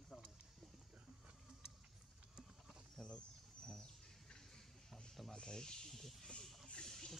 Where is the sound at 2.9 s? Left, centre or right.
Left.